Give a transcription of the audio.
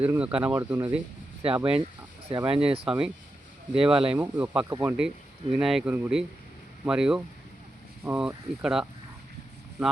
ఎదురుగా కనబడుతున్నది శ్రీ అభయాంజనేయ స్వామి దేవాలయము. పక్క పొంటి వినాయకుని గుడి మరియు ఇక్కడ.